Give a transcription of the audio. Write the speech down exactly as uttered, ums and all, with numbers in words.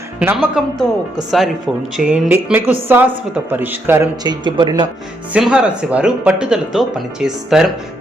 నమ్మకంతో ఒక్కసారి ఫోన్ చేయండి, మీకు శాశ్వత పరిష్కారం చేయబడిన. సింహరాశి వారు పట్టుదలతో పనిచేస్తారు.